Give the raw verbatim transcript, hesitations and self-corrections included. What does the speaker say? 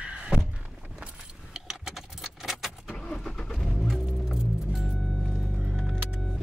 (no speech)